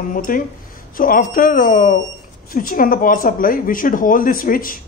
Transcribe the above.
One more thing. So after switching on the power supply, we should hold the switch.